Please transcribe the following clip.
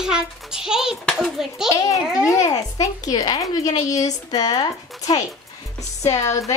Have tape over there. And yes, thank you. And we're gonna use the tape. So